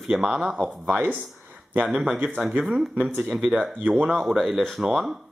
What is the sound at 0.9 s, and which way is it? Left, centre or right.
Speech, right.